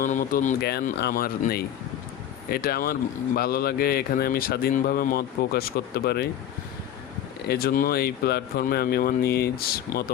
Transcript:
মতন জ্ঞান আমার নেই। এটা আমার ভালো লাগে, এখানে আমি স্বাধীনভাবে মত প্রকাশ করতে পারি। এজন্য এই প্ল্যাটফর্মে আমি আমার নিজ মতামত।